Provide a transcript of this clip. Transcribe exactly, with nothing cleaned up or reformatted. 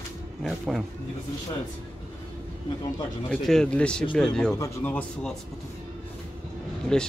Я понял. Не разрешается. Это вам также на всякий, Это я для себя если что, я могу делаю. также на вас ссылаться потом. Для